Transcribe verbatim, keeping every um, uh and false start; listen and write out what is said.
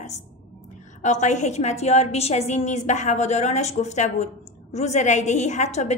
است. آقای حکمتیار بیش از این نیز به هوادارانش گفته بود روز رای‌دهی حتی.